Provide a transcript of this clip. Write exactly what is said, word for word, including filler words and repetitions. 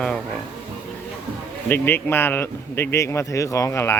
เด็กๆมาเด็กๆมาถือของกันหลาย.